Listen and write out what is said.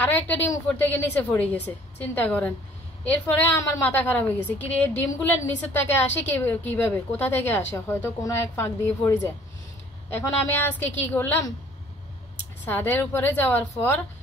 আরও একটা ডিম উপর থেকে নিচে পড়ে গেছে, চিন্তা করেন। এরপরে আমার মাথা খারাপ হয়ে গেছে, কি রে ডিমগুলোর নিচে তাকে আসে কিভাবে, কোথা থেকে আসে, হয়তো কোনো এক ফাঁক দিয়ে পড়ে যায়। এখন আমি আজকে কি করলাম, ছাদের উপরে যাওয়ার পর